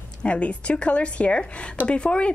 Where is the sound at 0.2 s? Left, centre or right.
Left.